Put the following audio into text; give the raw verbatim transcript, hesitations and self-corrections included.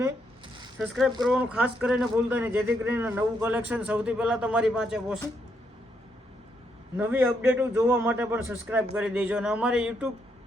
Subscribe કરવાનું ખાસ કરીને ભૂલતા નહીં, જેથી કરીને નવું કલેક્શન સૌથી પહેલાં તમારી પાસે પહોંચે. નવી અપડેટો જોવા માટે પણ સબસ્ક્રાઈબ કરી દેજો અને અમારી યુટ્યુબ.